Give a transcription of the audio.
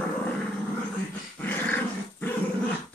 (no speech)